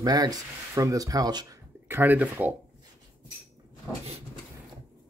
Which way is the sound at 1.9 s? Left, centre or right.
Right.